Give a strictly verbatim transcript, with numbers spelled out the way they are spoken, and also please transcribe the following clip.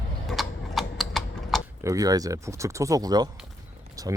여기가 이제 북측 초소고요. 저는.